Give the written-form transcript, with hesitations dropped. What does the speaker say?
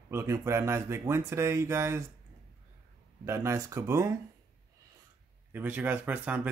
We're looking for that nice big win today, you guys. That nice kaboom. If it's your guys' first time